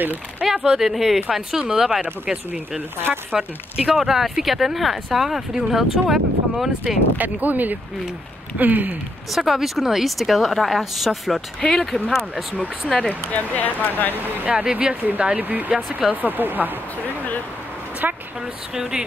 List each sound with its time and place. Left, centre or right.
0.5 s speech: centre
7.2 s speech: right
9.3 s speech: centre
11.6 s speech: centre
13.3 s speech: left
14.1 s speech: right
14.5 s speech: right
18.0 s speech: right